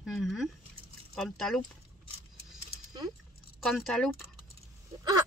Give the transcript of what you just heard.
Cantaloupe. Cantaloupe.